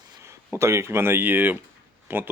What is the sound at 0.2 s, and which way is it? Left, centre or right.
Speech, right.